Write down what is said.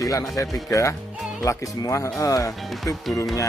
Anak saya tiga, laki semua. Itu burungnya.